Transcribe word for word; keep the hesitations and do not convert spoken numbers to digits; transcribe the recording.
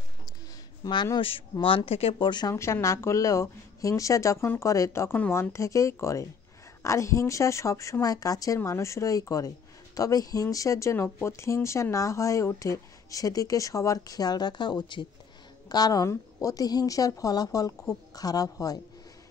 মানুষ মন থেকে প্রশংসা না করলেও হিংসা যখন করে তখন মন থেকেই করে। আর হিংসা সবসময় কাছের মানুষেরাই করে। তবে হিংসার যেন প্রতিহিংসা না হয়ে ওঠে সেদিকে সবার খেয়াল রাখা উচিত, কারণ প্রতিহিংসার ফলাফল খুব খারাপ হয়।